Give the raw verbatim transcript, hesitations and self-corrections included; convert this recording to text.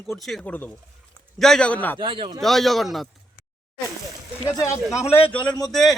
করছি, করে দেবো। জয় জগন্নাথ। জয় জগন্নাথ। ঠিক আছে, আর না হলে জলের মধ্যে।